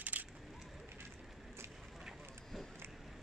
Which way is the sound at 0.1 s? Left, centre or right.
Right.